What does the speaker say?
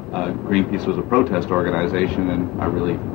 Greenpeace was a protest organization, and I really